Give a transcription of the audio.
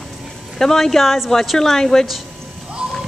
Come on, guys, watch your language.